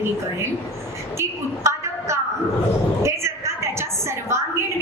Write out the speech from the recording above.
कळेल की उत्पादक काम हे जर का त्याच्या सर्वांगीण.